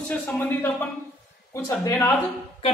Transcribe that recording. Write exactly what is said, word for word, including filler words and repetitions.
से संबंधित अपन कुछ अध्ययन आज।